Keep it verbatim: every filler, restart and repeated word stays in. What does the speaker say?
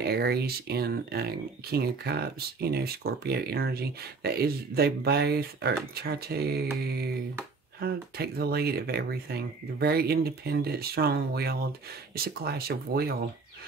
Aries and uh, King of Cups, you know, Scorpio energy. That is, they both are try to take the lead of everything. They're very independent, strong-willed. It's a clash of will.